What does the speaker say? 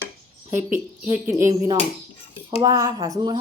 เฮ็ดกินเองพี่น้อง เพราะว่าถ้าสมมุติ